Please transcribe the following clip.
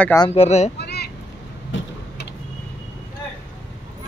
काम कर रहे हैं।